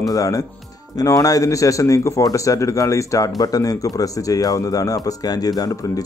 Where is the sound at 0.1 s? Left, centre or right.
Left.